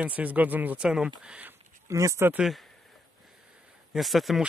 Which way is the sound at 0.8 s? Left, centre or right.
Centre.